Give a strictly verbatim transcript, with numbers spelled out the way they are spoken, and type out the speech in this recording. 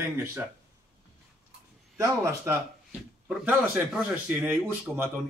Hengessä. Tällaista, tällaiseen prosessiin ei uskomaton.